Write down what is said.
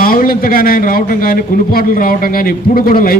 ఆవులింత కానీ ఆయన రావటం కానీ, కునుపాట్లు రావటం కానీ ఎప్పుడు కూడా లైఫ్.